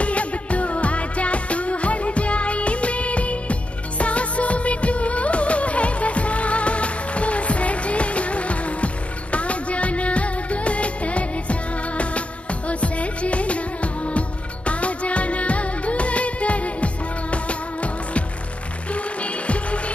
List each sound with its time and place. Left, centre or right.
0.0 s music: left
4.0 s music of bollywood: left
18.9 s music: left